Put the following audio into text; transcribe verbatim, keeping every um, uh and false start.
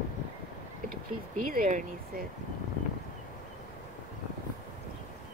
To please be there, and he said,